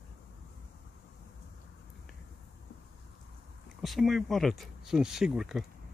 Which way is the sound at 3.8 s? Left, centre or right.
Centre.